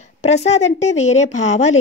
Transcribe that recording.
ప్రసాద్ అంటే వేరే భావాలు.